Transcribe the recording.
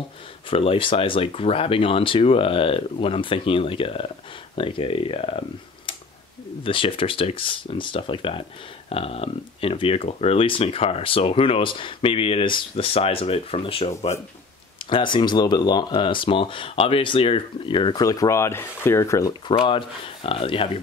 For life size, like grabbing onto when I'm thinking like the shifter sticks and stuff like that in a vehicle, or at least in a car. So who knows, maybe it is the size of it from the show, but that seems a little bit long, small. Obviously, your acrylic rod, clear acrylic rod. You have your